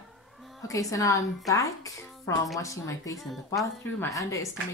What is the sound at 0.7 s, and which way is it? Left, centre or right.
A woman's voice, centre.